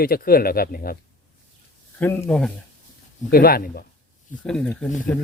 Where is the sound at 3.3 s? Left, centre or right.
Left.